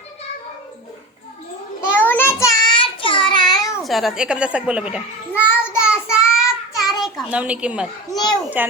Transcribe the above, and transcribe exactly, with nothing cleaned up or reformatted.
નેવું ને ચાર ચોરાણું. સરસ. એકમ દશક બોલો બેટા. નવ દશક ચાર એકમ. નવની કિંમત? નેવું. ચાર.